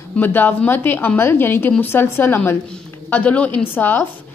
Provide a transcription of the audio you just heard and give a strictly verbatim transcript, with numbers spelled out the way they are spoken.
मुदावमत अमल यानी कि मुसलसल अमल, अदल इंसाफ।